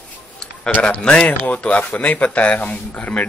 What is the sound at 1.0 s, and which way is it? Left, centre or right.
A man's voice, left.